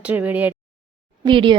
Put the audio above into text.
മറ്റൊരു വീഡിയോ.